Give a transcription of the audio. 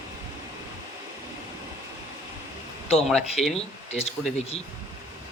তো আমরা খেয়ে নিই, টেস্ট করে দেখি।